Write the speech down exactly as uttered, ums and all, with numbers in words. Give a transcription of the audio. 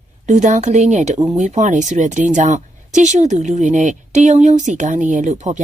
လူသားကလေးငယ်တဦးမွေးဖွားတယ်ဆိုတဲ့သတင်းကြောင့်ကြည့်ရှုသူလူတွေနဲ့တရုံရုံစည်ကားနေတယ်လို့ဖော်ပြ။